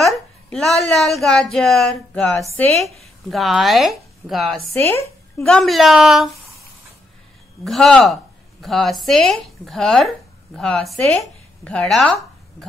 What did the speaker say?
लाल लाल गाजर, ग से गाय, ग से गमला। घ, घ से घर, घ से घड़ा, घ।